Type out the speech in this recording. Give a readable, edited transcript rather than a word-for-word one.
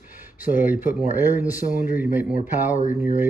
So you put more air in the cylinder, you make more power, and you're